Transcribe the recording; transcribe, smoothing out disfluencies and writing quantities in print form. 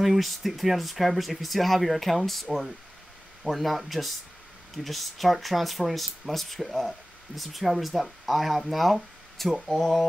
Reached 300 subscribers. If you still have your accounts or not, you just start transferring my the subscribers that I have now to all.